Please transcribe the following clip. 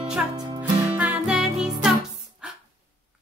Trot, and then he stops.